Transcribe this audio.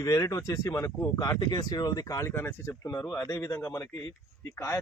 ఈ వెరైటీ వచ్చేసి మనకు కార్తికేయ సీడ్ వాళ్ళది కాళిక అనేసి చెప్తున్నారు. అదే విధంగా మనకి ఈ కాయ.